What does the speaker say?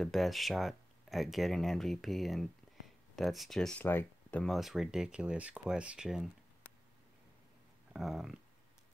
The best shot at getting MVP, and that's just like the most ridiculous question.